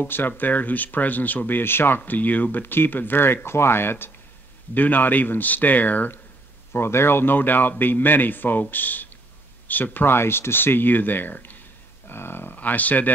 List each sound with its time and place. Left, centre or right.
0.0 s speech: left
2.0 s speech: left
6.7 s speech: left